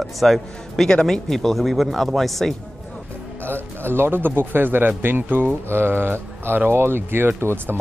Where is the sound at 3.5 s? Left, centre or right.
Right.